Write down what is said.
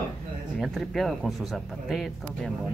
Bien tripeado con sus zapatitos, bien bonito.